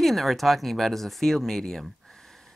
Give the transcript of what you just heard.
Medium that we're talking about is a field medium.